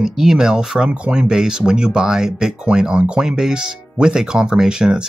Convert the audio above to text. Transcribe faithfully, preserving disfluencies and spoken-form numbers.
An email from Coinbase when you buy Bitcoin on Coinbase with a confirmation.